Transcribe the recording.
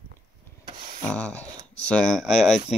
So I think.